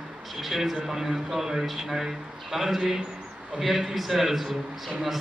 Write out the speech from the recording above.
Przy księdze pamiątkowej ci najbardziej o wielkim sercu są na